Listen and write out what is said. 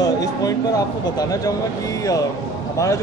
इस पॉइंट पर आपको बताना चाहूँगा कि हमारा जो